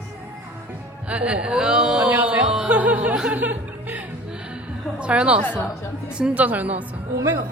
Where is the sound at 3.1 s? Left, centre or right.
Centre.